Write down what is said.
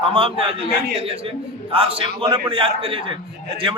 તમામને આજે યાદ કરીએ છીએ. કાર સેવકોને પણ યાદ કરીએ છીએ કે જેમણે.